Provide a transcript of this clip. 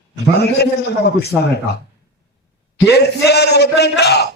బంకచేర్లకు పంపిస్తారట. కేసీఆర్ వద్దంట.